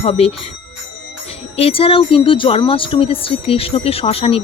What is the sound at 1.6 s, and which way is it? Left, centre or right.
Speech, centre.